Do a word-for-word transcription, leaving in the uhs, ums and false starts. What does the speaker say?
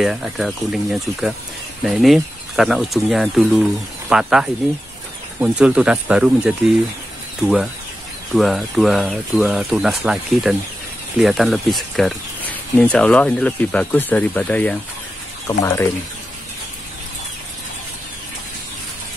Ya, ada kuningnya juga. Nah, ini karena ujungnya dulu patah, ini muncul tunas baru menjadi dua, dua, dua, dua tunas lagi dan kelihatan lebih segar. Ini insya Allah ini lebih bagus daripada yang kemarin.